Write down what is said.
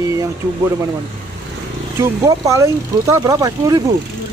Yang jumbo teman-teman. Jumbo paling brutal berapa? 10.000.